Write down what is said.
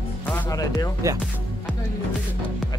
Huh? How'd I do? Yeah. I feel like you did really good. I